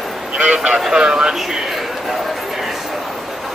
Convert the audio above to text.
你那个打车让他去。